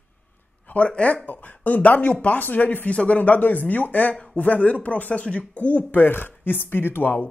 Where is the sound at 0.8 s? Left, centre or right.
Left.